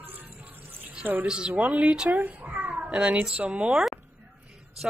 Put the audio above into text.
So this is 1 liter and I need some more. So